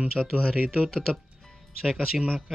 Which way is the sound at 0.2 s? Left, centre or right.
Centre.